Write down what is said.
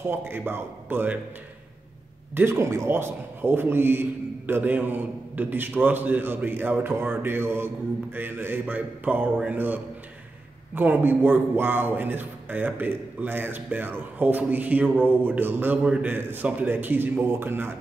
Talk about, but this is gonna be awesome. Hopefully the destruction of the Avatar Dale group and everybody powering up gonna be worthwhile in this epic last battle. Hopefully Hero will deliver that something that Kishimoto cannot.